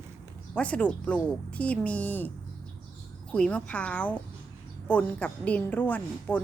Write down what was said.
วัสดุปลูกที่มี ขุยมะพร้าว ปนกับดินร่วนปน